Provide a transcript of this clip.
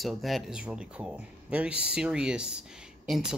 So that is really cool. Very serious.